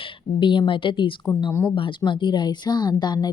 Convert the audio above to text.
బియ్యం అయితే తీసుకున్నాము, బాస్మతి రైస్. దాన్ని.